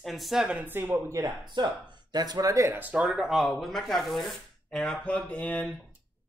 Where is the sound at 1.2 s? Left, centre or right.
Right.